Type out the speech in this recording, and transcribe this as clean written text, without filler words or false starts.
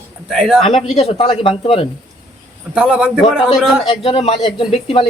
এরা আমি আপনি জিজ্ঞাসা, তালা কি ভাঙতে পারেন? তালা ভাঙতে পারে। আমরা একজনের মালিক, একজন ব্যক্তি মালিক।